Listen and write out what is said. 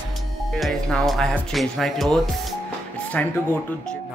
Hey guys, now I have changed my clothes. It's time to go to gym.